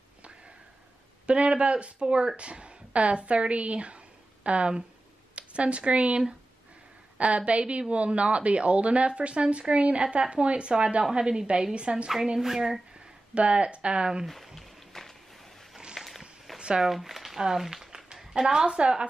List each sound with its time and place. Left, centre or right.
1.2 s speech: right
12.4 s speech: centre
13.3 s speech: right
14.2 s a sound: centre
16.0 s walk: centre
16.5 s a sound: right
16.8 s speech: centre
17.4 s a sound: centre
18.5 s speech: centre